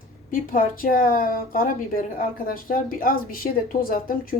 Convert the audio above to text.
Bir parça karabiber arkadaşlar. Bir az bir şey de toz attım. Çünkü